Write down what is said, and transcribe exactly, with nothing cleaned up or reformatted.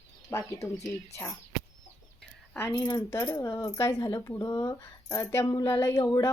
बाकी तुमची इच्छा. आणि नंतर काय झालं पुढं, त्या मुलाला एवढा.